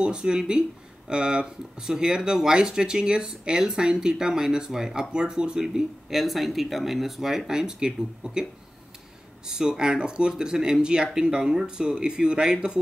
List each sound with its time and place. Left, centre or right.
0.0 s speech: centre
9.5 s speech: centre